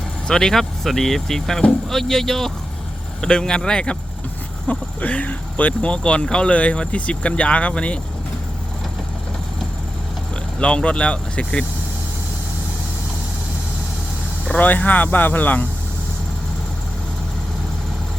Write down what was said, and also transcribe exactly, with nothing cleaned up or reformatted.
สวัสดีครับ สวัสดี FC ท่านครับผมเอ้ยโยโย่ ประเดิมงานแรกครับ เปิดหัวก่อนเขาเลยวันที่ สิบ กันยาครับวันนี้ ลองรถแล้วเสคริต ร้อยห้าบ้าพลัง